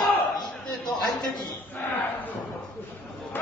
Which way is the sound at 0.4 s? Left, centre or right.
Left.